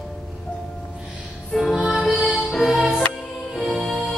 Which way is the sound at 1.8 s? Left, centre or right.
Left.